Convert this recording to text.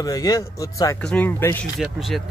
Пробег i 38 577.